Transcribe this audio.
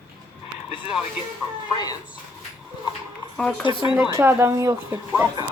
This is how I get from France. Arkasındaki adamı yok etti.